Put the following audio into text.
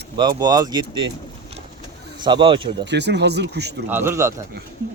Bak boğaz gitti. Sabah uçurduk. Kesin hazır kuştur bu. Hazır zaten.